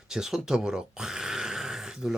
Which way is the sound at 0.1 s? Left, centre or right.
Centre.